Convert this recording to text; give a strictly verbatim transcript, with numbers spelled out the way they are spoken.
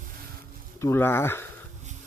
จุฬา